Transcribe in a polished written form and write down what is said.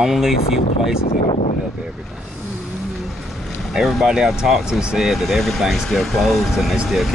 Only few places that opened up everything. Everybody I talked to said that everything's still closed and they still